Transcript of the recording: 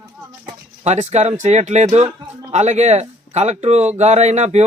పరిష్కారం చేయట్లేదు. అలాగే కలెక్టర్ గారైనా.